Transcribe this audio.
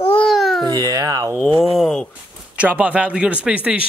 Yeah, whoa. Drop off Adley, go to space station.